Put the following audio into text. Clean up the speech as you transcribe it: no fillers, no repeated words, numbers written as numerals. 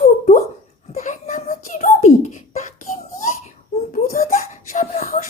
ছোট, তার নাম হচ্ছে রুবিক। তাকে নিয়ে বুধোদা সব রহস্য।